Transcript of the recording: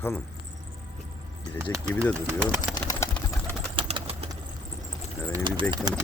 Bakalım. Gidecek gibi de duruyor. Yani bir beklenti.